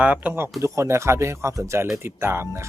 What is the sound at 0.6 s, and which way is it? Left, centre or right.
Speech, right.